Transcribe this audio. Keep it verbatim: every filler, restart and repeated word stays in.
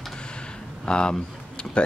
Um, but